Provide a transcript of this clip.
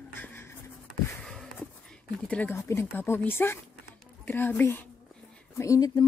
Hindi talaga ako pinagpapawisan. Grabe. Mainit naman.